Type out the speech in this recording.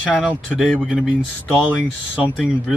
Channel. Today we're going to be installing something